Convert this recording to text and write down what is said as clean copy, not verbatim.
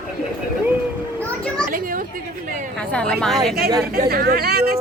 ആ സ്ഥലം.